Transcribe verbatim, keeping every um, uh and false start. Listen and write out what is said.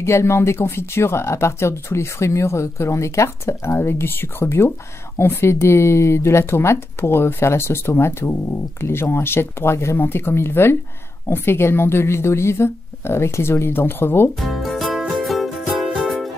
Également des confitures à partir de tous les fruits mûrs que l'on écarte avec du sucre bio. On fait des, de la tomate pour faire la sauce tomate ou que les gens achètent pour agrémenter comme ils veulent. On fait également de l'huile d'olive avec les olives d'Entrevaux.